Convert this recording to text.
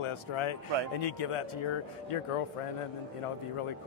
List, right? Right. And you give that to your girlfriend, and you know, it'd be really cool.